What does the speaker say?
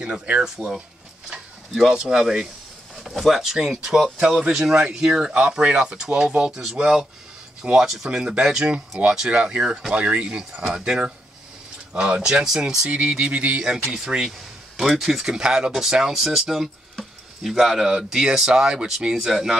Of airflow. You also have a flat screen television right here, operate off a 12 volt as well. You can watch it from in the bedroom, watch it out here while you're eating dinner. Jensen CD, DVD, MP3, Bluetooth compatible sound system. You've got a DSI, which means that not